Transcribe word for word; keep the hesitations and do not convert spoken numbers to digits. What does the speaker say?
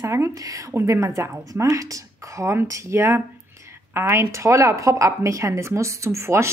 Sagen. Und wenn man sie aufmacht, kommt hier ein toller Pop-up-Mechanismus zum Vorschein.